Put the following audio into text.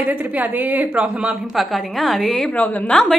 இது திருப்பி அதே ப்ராப்ளமா அப்படின்னு பார்க்காதீங்க, அதே ப்ராப்ளம் தான். பட்